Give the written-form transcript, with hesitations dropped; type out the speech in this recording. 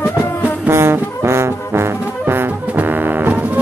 (no speech)